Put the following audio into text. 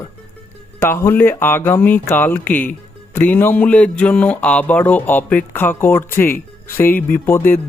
তাহলে আগামী কালকে তৃণমূলের জন্য আবারও অপেক্ষা করছে সেই বিপদের।